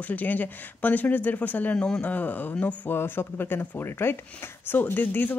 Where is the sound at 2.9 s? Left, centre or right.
Left.